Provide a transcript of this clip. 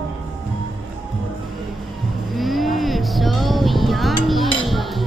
So yummy.